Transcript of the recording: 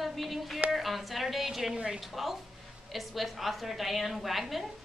Meeting here on Saturday, January 12th. It's with author Diane Wagman.